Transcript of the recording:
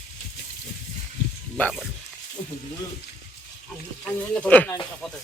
বাবা।